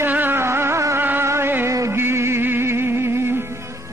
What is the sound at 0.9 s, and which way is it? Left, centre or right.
Music, right.